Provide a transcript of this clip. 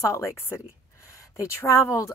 Salt Lake City. They traveled